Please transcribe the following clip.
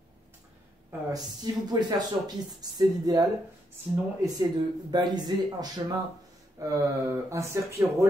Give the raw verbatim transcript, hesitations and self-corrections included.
Euh, si vous pouvez le faire sur piste, c'est l'idéal. Sinon, essayez de baliser un chemin, euh, un circuit.